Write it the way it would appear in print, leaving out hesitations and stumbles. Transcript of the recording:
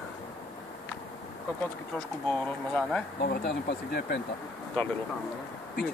Kokocky trošku, bo rozmazane. Dobre, teraz mi povedzte, kde je penta? Tam bylo. Tam, no.